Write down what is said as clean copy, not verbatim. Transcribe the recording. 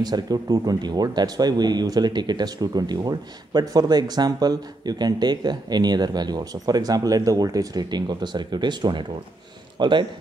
Circuit 220 volt. That's why we usually take it as 220 volt, but for the example you can take any other value also. For example, let the voltage rating of the circuit is 200 volt. All right.